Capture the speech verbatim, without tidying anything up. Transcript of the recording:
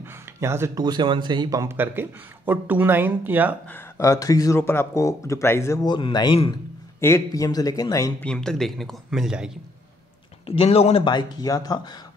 यहाँ से to seven से ही पंप करके और टू नाइन या थ्री ज़ीरो पर आपको जो प्राइस है वो nine eight P M से लेकर nine P M तक देखने को मिल जाएगी। तो जिन लोगों ने बाय किया था।